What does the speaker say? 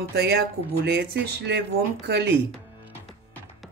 Tăia cubulețe și le vom căli.